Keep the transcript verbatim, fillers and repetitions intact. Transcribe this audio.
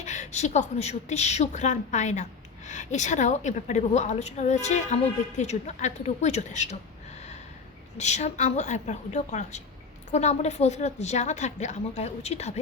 সে কখনো সত্যি সুঘ্রাণ পায় না। এছাড়াও এ ব্যাপারে বহু আলোচনা রয়েছে। আমল ব্যক্তির জন্য এতটুকুই যথেষ্ট। সব আমল একবার হলেও করা উচিত। কোনো আমলের ফজিলত জানা থাকলে আমল করা উচিত হবে।